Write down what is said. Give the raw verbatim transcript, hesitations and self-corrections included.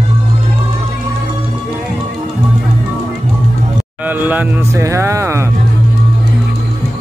Jalan sehat.